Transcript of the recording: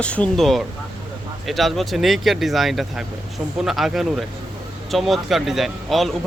সুন্দর। এটা আসবে হচ্ছে নেকের ডিজাইনটা থাকবে সম্পূর্ণ আগানুরের চমৎকার design, all over.